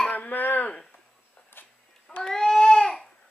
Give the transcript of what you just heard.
Mama.